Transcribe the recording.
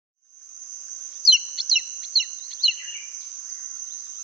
(no speech)